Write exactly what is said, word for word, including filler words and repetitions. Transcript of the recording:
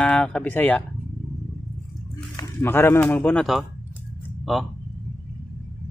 Kabisaya. Makara man ang magbunot oh. Oh.